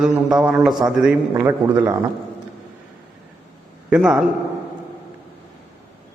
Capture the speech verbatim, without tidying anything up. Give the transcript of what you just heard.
നിന്നുണ്ടാവാനുള്ള സാധ്യതയും വളരെ കൂടുതലാണ്. എന്നാൽ.